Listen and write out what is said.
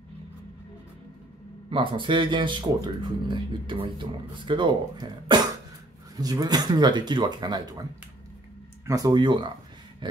まあその制限思考というふうにね、言ってもいいと思うんですけど、自分にはできるわけがないとかね。まあそういうような